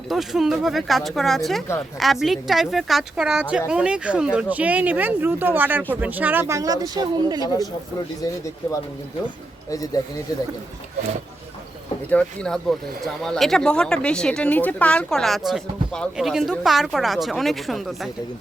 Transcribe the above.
কত সুন্দরভাবে কাজ করা আছে, অ্যাবলিক টাইপের কাজ করা আছে, অনেক সুন্দর। যেই নেবেন দ্রুত অর্ডার করবেন, সারা বাংলাদেশে হোম ডেলিভারি। সবগুলো ডিজাইনই দেখতে পারবেন কিন্তু। এই যে দেখেন, এটা দেখেন, এটা আবার 3 হাত বড় থাকে জামা। এটা বহরটা বেশি, এটা নিচে পার করা আছে, এটা কিন্তু পার করা আছে, অনেক সুন্দর দেখেন।